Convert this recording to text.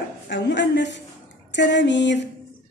أو مؤنث. تلاميذ.